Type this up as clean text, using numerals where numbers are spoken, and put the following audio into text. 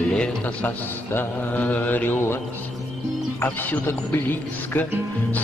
Лето состарилось, а все так близко.